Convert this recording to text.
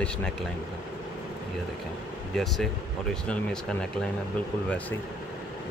Neck line का। ये देखें, जैसे ओरिजिनल में इसका नेक लाइन है बिल्कुल वैसे ही।